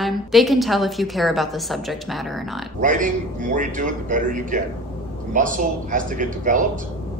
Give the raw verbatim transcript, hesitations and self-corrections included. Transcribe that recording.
They can tell if you care about the subject matter or not. Writing, the more you do it, the better you get. The muscle has to get developed.